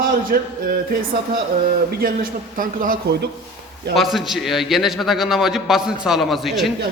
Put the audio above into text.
Harici tesisata bir genleşme tankı daha koyduk. Yani Basınç, genleşme tankının amacı basınç sağlaması için. Evet, yani.